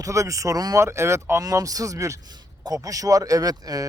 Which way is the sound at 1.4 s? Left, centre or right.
Right.